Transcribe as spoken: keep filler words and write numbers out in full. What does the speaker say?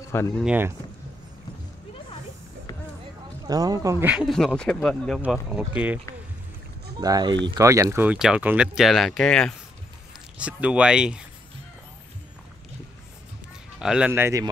Hình nha. Đó, con gái ngồi cái bên giống bờ hồ kia. Đây có dành khu cho con nít chơi là cái xích đu quay. Ở lên đây thì.